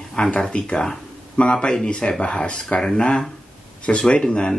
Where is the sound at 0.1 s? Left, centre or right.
Centre.